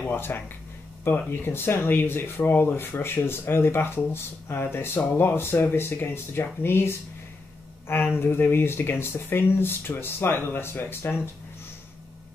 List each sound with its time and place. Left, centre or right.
0.1 s speech: left